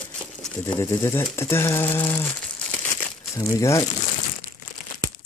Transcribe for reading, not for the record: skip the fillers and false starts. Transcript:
Da, da, da, da, da, da, da. So we got.